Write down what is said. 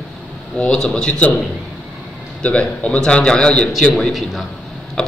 我怎么去证明？对不对？我们常常讲要眼见为凭啊。